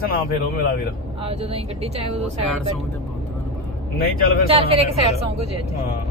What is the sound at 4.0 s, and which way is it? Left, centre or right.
Speech, left.